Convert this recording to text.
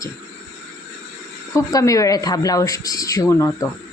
खूप कमी वेळेत हा ब्लाऊज शिवून होतो.